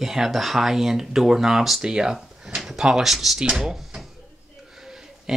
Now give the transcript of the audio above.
You have the high-end doorknobs, the polished steel.